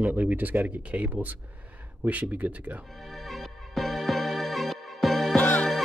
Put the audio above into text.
We just got to get cables. We should be good to go.